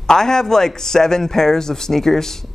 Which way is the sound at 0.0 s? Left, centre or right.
Centre.